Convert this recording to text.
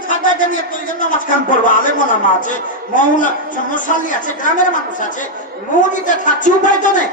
থাকা নিয়ে তো নামাজ কাম পড়বো, আলেম ওলামা আছে, মৌলা মুসাল্লি আছে, গ্রামের মানুষ আছে, মসজিদে থাকছি, উপায় তো নেই।